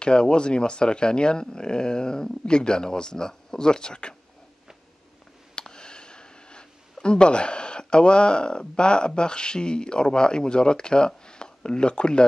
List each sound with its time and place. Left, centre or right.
0.0 s speech: left
5.6 s speech: left